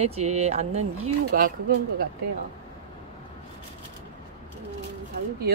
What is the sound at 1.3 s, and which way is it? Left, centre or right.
Speech, right.